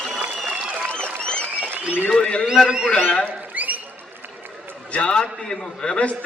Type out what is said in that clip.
ಇಲ್ಲಿ ಇವರು ಎಲ್ಲರೂ ಕೂಡ ಜಾತಿ ಅನ್ನೋ ವ್ಯವಸ್ಥೆ.